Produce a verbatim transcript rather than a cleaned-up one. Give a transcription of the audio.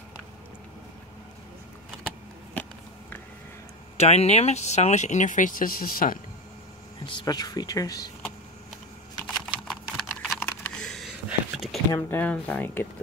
Dynamic stylish interface to the sun. And special features. Put the camera down so I get the